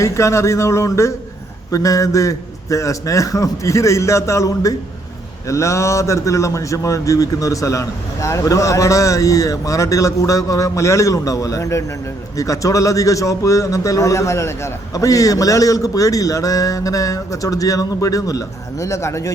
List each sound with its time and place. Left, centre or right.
0.0 s a man's voice: left